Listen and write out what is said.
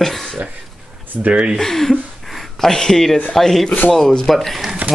Sick. It's dirty. I hate it. I hate flows, but.